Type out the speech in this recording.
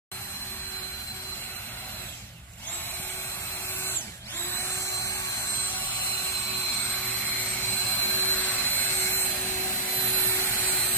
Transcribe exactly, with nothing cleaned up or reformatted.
(no speech)